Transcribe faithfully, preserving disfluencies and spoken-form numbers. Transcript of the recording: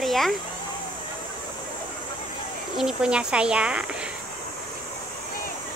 Ya. Ini punya saya.